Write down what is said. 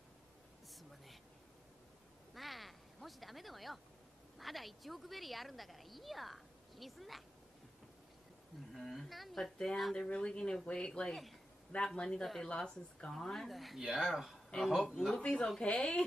すまねえ。まあもしダメでもよ、まだ1億ベリーあるんだからいいよ、気にすんな。 But damn, they're really gonna wait, like, that money that they lost is gone. Yeah. And I hope Luffy's okay?